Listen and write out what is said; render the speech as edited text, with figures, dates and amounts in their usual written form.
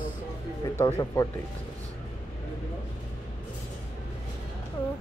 $8.48.